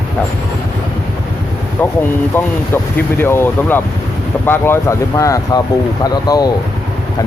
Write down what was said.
ครับ ก็คงต้องจบคลิปวิดีโอสำหรับ Spark 135 คาบูคลัตช์ออโต้